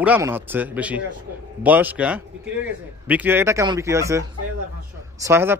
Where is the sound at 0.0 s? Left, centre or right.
Centre.